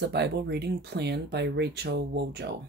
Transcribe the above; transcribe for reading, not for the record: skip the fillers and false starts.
The Bible Reading Plan by Rachel Wojo.